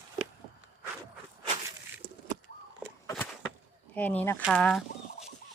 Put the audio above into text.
แค่นี้นะคะ